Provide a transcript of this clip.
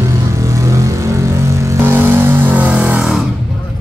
(no speech)